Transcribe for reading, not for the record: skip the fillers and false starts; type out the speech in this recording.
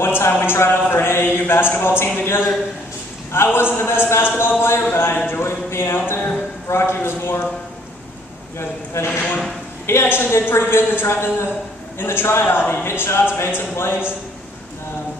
One time we tried out for an AAU basketball team together. I wasn't the best basketball player, but I enjoyed being out there. Rocky was more, the competitive one. He actually did pretty good in the tryout. He hit shots, made some plays.